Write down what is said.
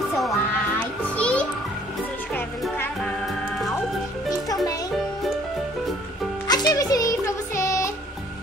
Seu like, se inscreve no canal e também ativa o sininho pra você.